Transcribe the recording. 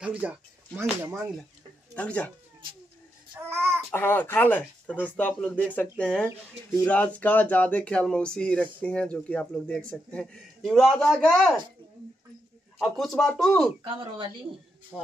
दौड़ जा, मांग ला मांग ला, दौड़ जा, हाँ खा ले। तो दोस्तों आप लोग देख सकते हैं युवराज का ज्यादा ख्याल मौसी ही रखती हैं, जो कि आप लोग देख सकते हैं। युवराज आ गए, अब कुछ बाटू कमरो वाली।